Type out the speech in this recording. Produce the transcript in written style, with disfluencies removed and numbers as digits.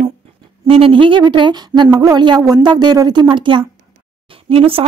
ನಿನ್ನನ್ನು ಹೀಗೆ ಬಿಟ್ಟರೆ ನನ್ನ ಮಗಳು ಅಳಿಯ ಒಂದಾಗದೇ ಇರೋ ರೀತಿ ಮಾಡ್ತೀಯಾ ನೀನು.